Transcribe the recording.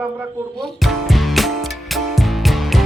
আমরা করব।